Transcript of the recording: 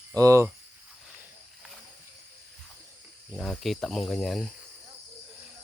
Oh. Nakita mong ganyan.